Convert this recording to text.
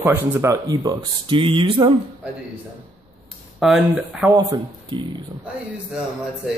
Questions about ebooks. Do you use them? I do use them. And how often do you use them? I use them, I'd say.